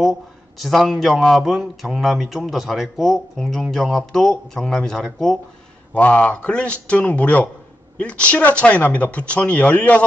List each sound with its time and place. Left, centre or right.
0.0 s speech: centre
5.9 s speech: centre